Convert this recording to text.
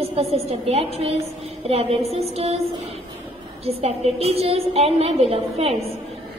Principal Sister Beatrice, Reverend Sisters, respected teachers and my beloved friends.